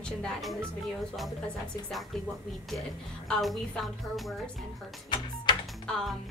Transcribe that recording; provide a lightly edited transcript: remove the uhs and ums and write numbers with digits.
Mention that in this video as well, because that's exactly what we did. We found her words and her tweets.